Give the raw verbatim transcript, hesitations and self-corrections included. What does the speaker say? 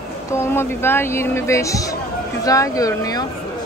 Dolma biber yirmi beş. Güzel görünüyor.